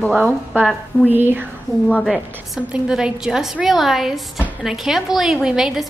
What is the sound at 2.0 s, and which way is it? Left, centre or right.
A woman's voice, centre.